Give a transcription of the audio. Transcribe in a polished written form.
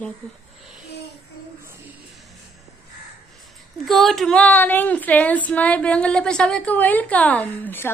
Good morning friends, my Bengal সবাইকে welcome.